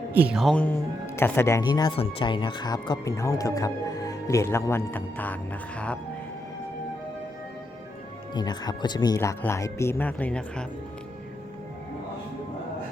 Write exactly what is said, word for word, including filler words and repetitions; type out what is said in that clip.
อีกห้องจัดแสดงที่น่าสนใจนะครับ ก็เป็นห้องเกี่ยวกับเหรียญรางวัลต่างๆนะครับ นี่นะครับก็จะมีหลากหลายปีมากเลยนะครับ